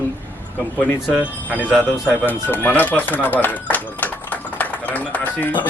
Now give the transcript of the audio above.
कंपनीचं आणि जाधव साहेबांचं मनापासून आभार व्यक्त करतो, कारण अशी.